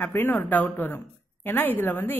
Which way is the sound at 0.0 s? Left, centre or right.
Left.